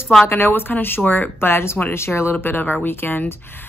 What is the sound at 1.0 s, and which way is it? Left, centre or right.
Speech, left.